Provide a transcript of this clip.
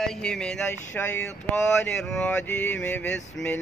من الشيطان الرجيم. بسم.